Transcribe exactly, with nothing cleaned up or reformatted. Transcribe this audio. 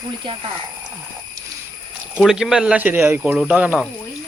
കുളിക്കാട്ടാ. കുളിക്കുമ്പോ എല്ലാം ശരിയായിക്കോളൂ കേട്ടോ, കണ്ടോ.